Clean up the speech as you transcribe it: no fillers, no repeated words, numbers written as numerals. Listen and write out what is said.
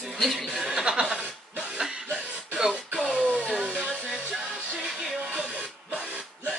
Go, go!